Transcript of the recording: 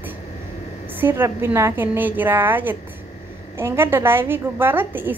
Siin Rabbi naa kennee jira jetti. Engadda live gubbaarratti.